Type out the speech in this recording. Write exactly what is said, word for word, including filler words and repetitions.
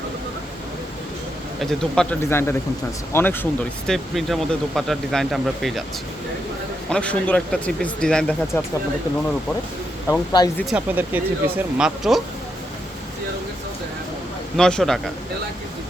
এই যে দোপাট্টার ডিজাইনটা দেখুন ফ্রেন্ডস, অনেক সুন্দর স্টেপ প্রিন্টের মধ্যে দোপাট্টার ডিজাইনটা আমরা পেয়ে যাচ্ছি। অনেক সুন্দর একটা three piece design দেখাচ্ছে আজকে আপনাদেরকে লোনের উপরে, এবং প্রাইস দিচ্ছি আপনাদেরকে থ্রি পিসের মাত্র নয়শো টাকা।